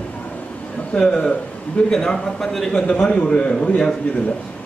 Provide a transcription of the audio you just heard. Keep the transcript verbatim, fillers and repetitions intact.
மற்ற இது வரைக்கும் நான் பார்த்து பார்த்த வரைக்கும் இந்த மாதிரி ஒரு உதவி யாரும் செஞ்சதில்லை.